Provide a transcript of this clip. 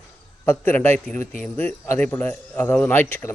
10/2025, அதே போல் அதாவது ஞாயிற்றுக்கிழமை.